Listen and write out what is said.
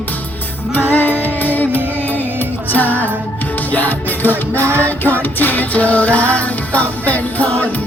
ไม่มีทางอยากเป็นคนนั้นคนที่เธอรักต้องเป็นคน